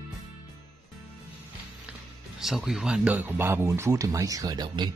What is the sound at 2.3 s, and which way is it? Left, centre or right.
Speech, centre.